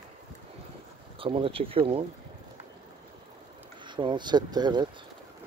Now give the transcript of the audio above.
Kamera çekiyor mu? Şu an sette, evet.